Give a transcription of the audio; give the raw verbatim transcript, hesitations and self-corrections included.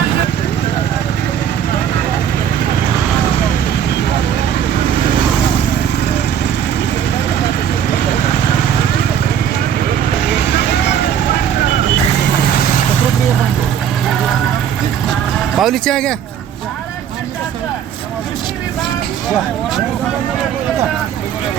पावली चहा घ्या.